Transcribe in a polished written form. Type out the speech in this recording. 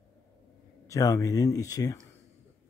Caminin içi.